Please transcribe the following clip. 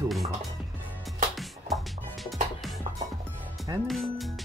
그런가? 안녕.